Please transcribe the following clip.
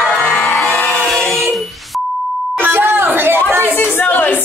No.